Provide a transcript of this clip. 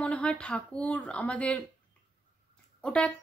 মনে হয় ঠাকুর আমাদের ওটা।